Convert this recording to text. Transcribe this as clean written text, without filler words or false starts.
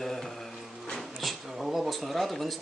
Значить, голова обласної ради винести.